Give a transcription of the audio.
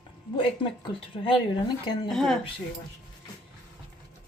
Bu ekmek kültürü her yörenin kendine göre bir şey var.